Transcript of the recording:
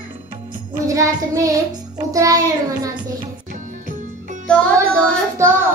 गुजरात में उत्तरायण मनाते हैं। तो दोस्तों,